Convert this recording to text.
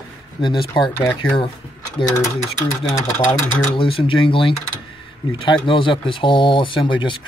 And then this part back here, there's these screws down at the bottom here, loose and jingling. When you tighten those up, this whole assembly just